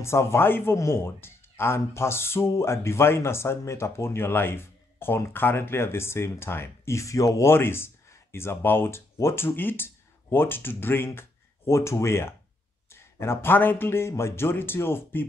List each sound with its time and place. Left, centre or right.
0.0 s speech: left